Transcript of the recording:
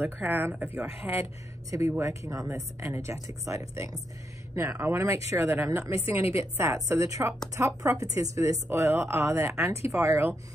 The crown of your head to be working on this energetic side of things. Now, I want to make sure that I'm not missing any bits out. So the top properties for this oil are they're antiviral,